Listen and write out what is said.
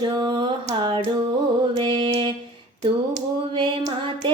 ಜೋ ಹಾಡುವೆ, ತೂಗುವೆ ಮಾತೆ.